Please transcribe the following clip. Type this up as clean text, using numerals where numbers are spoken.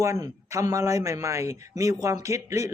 รทำอะไรใหม่ๆ มีความคิดริ